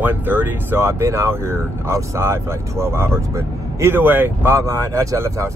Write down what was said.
1:30, so I've been out here outside for like 12 hours. But either way, bottom line, actually I left the house.